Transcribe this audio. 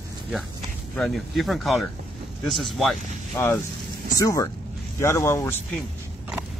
Yeah, brand new, different color. This is white, silver. The other one was pink.